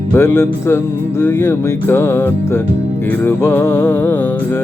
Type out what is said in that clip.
பலன் தந்து எமை காத்த கிருபாகரனே.